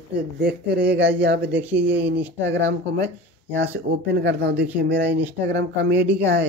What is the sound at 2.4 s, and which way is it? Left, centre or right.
Speech, right.